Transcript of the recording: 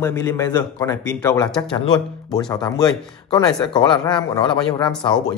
mAh. Con này pin trâu là chắc chắn luôn, 4680. Con này sẽ có là RAM của nó là bao nhiêu? RAM 6, bộ.